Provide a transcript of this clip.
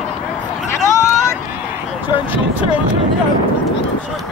Turn, turn, turn, go.